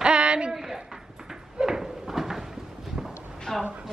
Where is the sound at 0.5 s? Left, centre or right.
Centre.